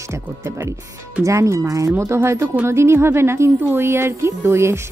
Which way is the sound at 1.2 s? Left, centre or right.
Right.